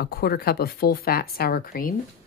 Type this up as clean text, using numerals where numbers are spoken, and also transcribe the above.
A quarter cup of full-fat sour cream.